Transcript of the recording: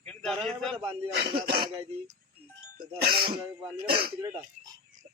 धरण बांधली बाग आहे ती. धरणावर बांधली, तिकडे टाक.